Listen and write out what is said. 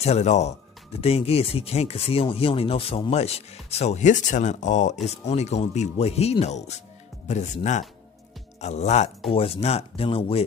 Tell it all. The thing is, he can't, because he only knows so much. So his telling all is only going to be what he knows, but it's not a lot, or it's not dealing with.